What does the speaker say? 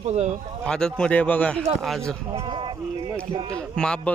आदतमध्ये आहे बघा आज माप.